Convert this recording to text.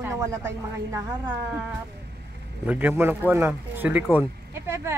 Na wala tayong mga hinaharap. Lagyan mo ng kuwan na, silicone. If ever.